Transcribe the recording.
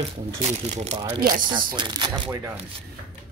1, 2, 3, 4, 5. Yes. Halfway done.